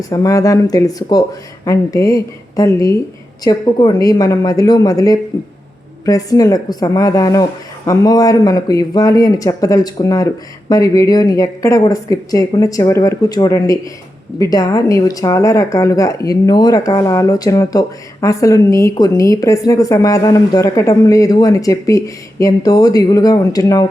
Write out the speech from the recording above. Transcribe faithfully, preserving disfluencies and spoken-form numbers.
సమాధానం తెలుసుకో అంటే తల్లి చెప్పుకోండి, మన మదిలో మొదలే ప్రశ్నలకు సమాధానం అమ్మవారు మనకు ఇవ్వాలి అని చెప్పదలుచుకున్నారు. మరి వీడియోని ఎక్కడ కూడా స్కిప్ చేయకుండా చివరి వరకు చూడండి. బిడ్డ, నీవు చాలా రకాలుగా ఎన్నో రకాల ఆలోచనలతో అసలు నీకు నీ ప్రశ్నకు సమాధానం దొరకటం లేదు అని చెప్పి ఎంతో దిగులుగా ఉంటున్నావు.